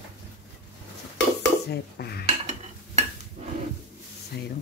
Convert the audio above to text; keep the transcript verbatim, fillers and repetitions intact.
ใส่ปลา ใส่ลง